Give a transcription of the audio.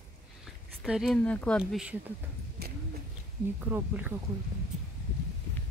Старинное кладбище тут. Некрополь какой-то.